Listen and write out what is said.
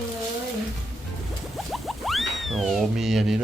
เลย โอ้มีอันนี้